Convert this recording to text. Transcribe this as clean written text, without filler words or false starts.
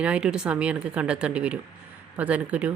അതിനായിട്ടൊരു സമയം എനിക്ക് കണ്ടെത്തേണ്ടി വരും. അപ്പോൾ അതെനിക്കൊരു.